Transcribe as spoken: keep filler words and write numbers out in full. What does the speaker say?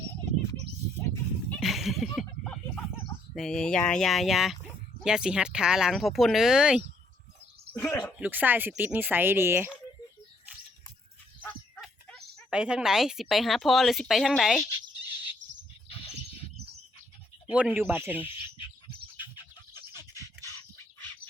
นี่ยายายายาสิหัดขาหลังพ่อพ่นเอ้ย ลูกชายสิติดนิสัยดี ไปทางไหนสิไปหาพ่อหรือสิไปทางไหน วนอยู่บัดเทอนี้